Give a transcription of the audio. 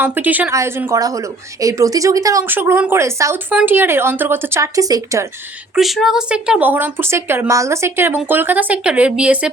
Competition আয়োজন করা হলো। এই প্রতিযোগিতার অংশগ্রহণ করে সাউথ ফ্রন্টিয়ারের অন্তর্গত চারটি sector, Krishnanagar sector, Baharampur sector, Malda sector এবং কলকাতা সেক্টরের বিএসএফ।